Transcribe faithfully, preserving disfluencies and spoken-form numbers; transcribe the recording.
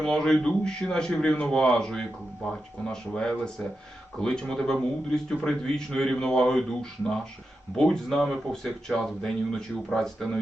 Може й душі наші врівноважує, батько наш Велесе, кличемо тебе мудрістю предвічною рівновагою душ наших. Будь з нами повсякчас, вдень і вночі, у праці та на.